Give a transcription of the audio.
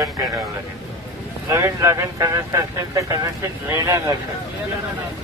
करावं लागेल. नवीन लागण करायचं असेल तर कदाचित वेण्या नसेल.